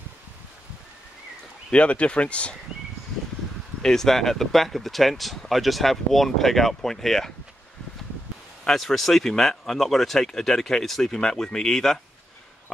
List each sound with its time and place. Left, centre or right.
1.7 s speech: centre
3.8 s speech: centre
8.6 s speech: centre